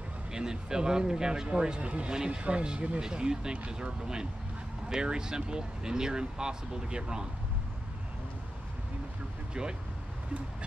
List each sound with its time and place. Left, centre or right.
0.3 s speech: centre
9.5 s speech: centre